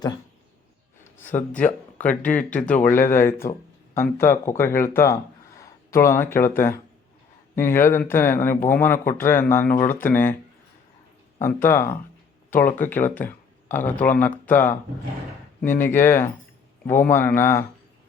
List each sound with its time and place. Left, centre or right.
1.5 s speech: centre
9.7 s speech: left
10.0 s speech: centre
11.3 s speech: centre
15.8 s speech: centre